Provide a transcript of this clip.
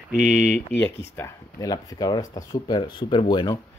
Y aquí está. El amplificador está súper, súper bueno.